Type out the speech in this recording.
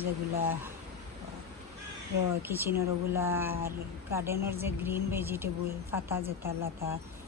যেগুলা কিচেনের ওগুলা আর গার্ডেনের যে গ্রিন ভেজিটেবল পাতা যেটা লতা।